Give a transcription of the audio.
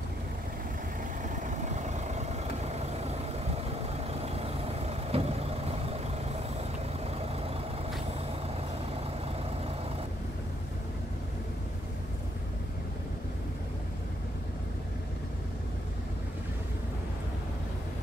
(no speech)